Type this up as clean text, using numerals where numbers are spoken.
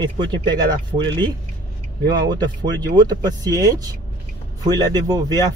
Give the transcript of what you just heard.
Minha esposa tinha pegado a folha ali, veio uma outra folha de outra paciente, foi lá devolver a